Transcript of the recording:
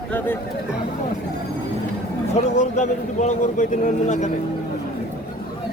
ছোট গরুর দামে যদি বড় গরু পাইতে নেন না কেন?